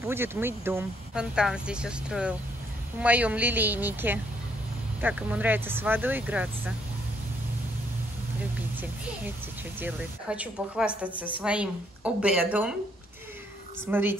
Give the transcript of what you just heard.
Будет мыть дом. Фонтан здесь устроил в моем лилейнике. Так ему нравится с водой играться. Любитель. Видите, что делает. Хочу похвастаться своим обедом. Смотрите.